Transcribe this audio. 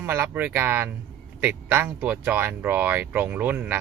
มารับบริการติดตั้งตัวจอ Android ตรงรุ่นนะ